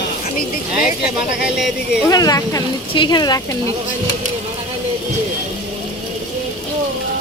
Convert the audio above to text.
আমি দেখি। ওখানে রাখেন নিচ্ছি, এখানে রাখেন নিচ্ছি।